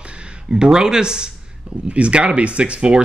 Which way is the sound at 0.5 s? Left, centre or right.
Centre.